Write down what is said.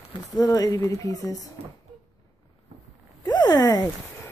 These little itty bitty pieces. Good.